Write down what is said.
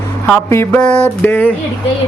Happy birthday.